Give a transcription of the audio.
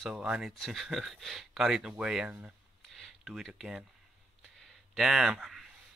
So I need to cut it away and do it again. Damn.